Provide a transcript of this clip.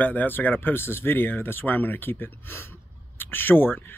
About that, so I got to post this video. That's why I'm going to keep it short.